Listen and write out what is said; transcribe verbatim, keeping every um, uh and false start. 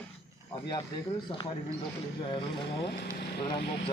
अभी आप देख रहे हो सफारी विंडो के लिए जो एरो लगा हुआ है, अगर हम लोग।